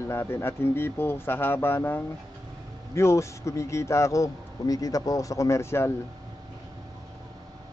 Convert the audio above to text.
Natin. At hindi po sa haba ng views kumikita ako. Kumikita po ako sa commercial.